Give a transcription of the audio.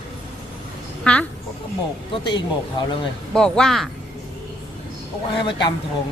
ฮะ ก็บอกก็ตัวเองบอกเขาแล้วไง บอกว่า บอกว่าให้มาจำทอง